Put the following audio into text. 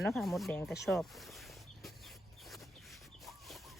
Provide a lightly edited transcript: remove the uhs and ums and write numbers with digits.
เนาะค่ะมดแดงก็ชอบ